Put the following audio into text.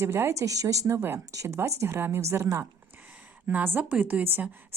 З'являється щось нове, ще 20 грамів зерна. Нас запитується,